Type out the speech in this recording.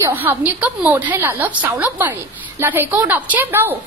Tiểu học như cấp 1 hay là lớp 6, lớp 7 là thầy cô đọc chép đâu.